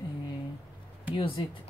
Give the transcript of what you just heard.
use it.